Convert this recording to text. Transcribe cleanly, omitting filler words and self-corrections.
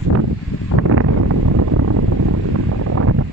(no speech)